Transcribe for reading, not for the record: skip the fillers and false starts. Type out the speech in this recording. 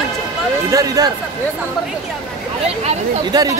इधर इधर इधर इधर।